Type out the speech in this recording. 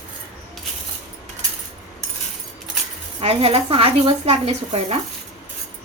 आज ह्याला 6 दिवस लागले सुकायला.